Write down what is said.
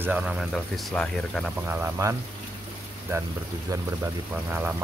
Ornamental Fish lahir karena pengalaman dan bertujuan berbagi pengalaman.